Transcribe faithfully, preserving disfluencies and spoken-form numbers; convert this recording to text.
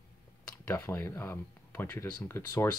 Definitely um, point you to some good sources.